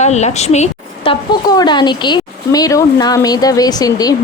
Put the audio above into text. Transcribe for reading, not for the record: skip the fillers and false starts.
లక్ష్మి తప్పుకోవడానికి మీరు నా మీద వేసింది.